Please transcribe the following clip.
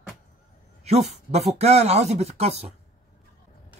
شوف بفكها العوازل بتتكسر.